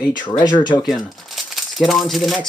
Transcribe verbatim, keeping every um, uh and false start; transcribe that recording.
A treasure token. Let's get on to the next.